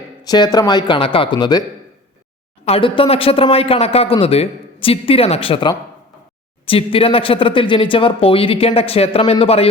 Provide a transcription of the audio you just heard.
ക്ഷേത്രമായി കണക്കാക്കുന്നത്. അടുത്ത നക്ഷത്രമായി കണക്കാക്കുന്നത് ചിത്തിര നക്ഷത്രം. ചിത്തിര നക്ഷത്രത്തിൽ ജനിച്ചവർ പോയിരിക്കേണ്ട ക്ഷേത്രം എന്ന് പറയുന്നത്.